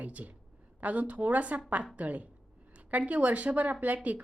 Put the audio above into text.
पाहिजे. अजून थोडासा पातळ आहे, कारण की वर्षभर आपल्या.